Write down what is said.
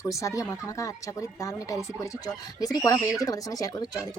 সরষা দিয়ে মাখা মাখা আচ্ছা করে দারুণ একটা রেসিপি করেছি। চল, রেসিপি করা হয়ে গেছে, তোমাদের সঙ্গে শেয়ার করবো। চলো।